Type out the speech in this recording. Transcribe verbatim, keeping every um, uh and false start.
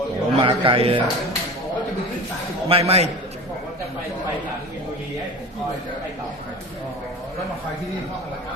โอ้มาไกลเลย ไม่ไม่ จะไปไปศาลมีนบุรีให้ผมคอยไปต่อ แล้วมาคอยที่นี่เพราะอะไร?